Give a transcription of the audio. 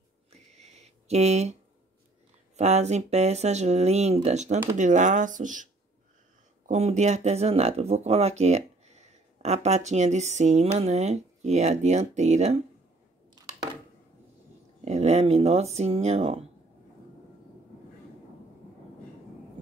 Que fazem peças lindas, tanto de laços como de artesanato. Eu vou colar aqui a patinha de cima, né? Que é a dianteira. Ela é menorzinha, ó.